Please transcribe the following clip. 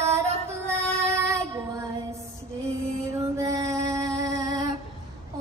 Our flag was still there.